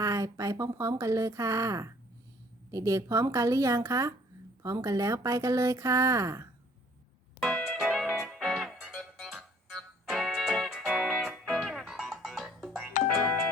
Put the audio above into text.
ไปพร้อมๆกันเลยค่ะ เด็กๆพร้อมกันหรือยังคะ พร้อมกันแล้วไปกันเลยค่ะ